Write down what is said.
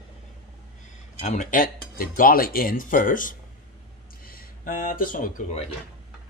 I'm gonna add the garlic in first. This one will cook right here.